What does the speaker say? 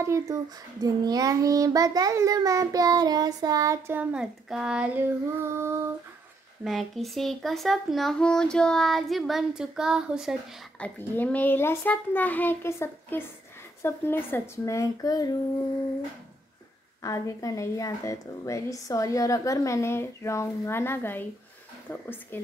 दूँ, दुनिया ही बदल दूँ, मैं प्यारा सा चमत्कार हूँ। मैं किसी का सपना हूँ जो आज बन चुका हूँ सच, अब ये मेरा सपना है कि सबके सपने सच मैं करूँ। आगे का नहीं आता है तो वेरी सॉरी, और अगर मैंने रॉन्ग गाना गाई तो उसके।